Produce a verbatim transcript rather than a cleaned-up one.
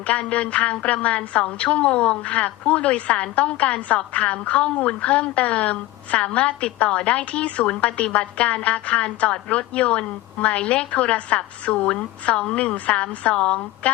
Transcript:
การเดินทางประมาณ สอง ชั่วโมง หากผู้โดยสารต้องการสอบถามข้อมูลเพิ่มเติม สามารถติดต่อได้ที่ศูนย์ปฏิบัติการอาคารจอดรถยนต์ หมายเลขโทรศัพท์ ศูนย์ สอง หนึ่ง สาม สอง